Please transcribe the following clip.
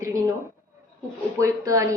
मैत्रिणींनो, खूप उपयुक्त आणि.